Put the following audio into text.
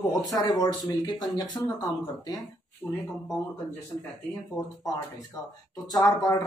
बहुत सारे वर्ड्स मिलके कंजक्शन का काम करते हैं, उन्हें कंपाउंड कंजक्शन कहते हैं। फोर्थ पार्ट है इसका। तो चार पार्ट।